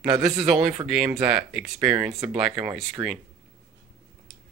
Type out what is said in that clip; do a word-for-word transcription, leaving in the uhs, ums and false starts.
Now this is only for games that experience the black and white screen.